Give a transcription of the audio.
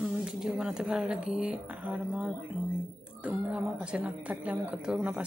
Video বানাতে ভালো লাগে। আর তোমরা আমার পাশে না থাকলে আমি তোমরা পাশে।